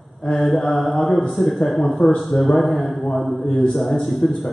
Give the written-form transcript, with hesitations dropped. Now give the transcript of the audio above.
And I'll go with the Civic Tech one first. The right-hand one is NC Food Inspector.